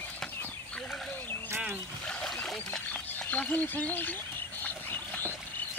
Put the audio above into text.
ରଖିନି, ଛାଡ଼ି।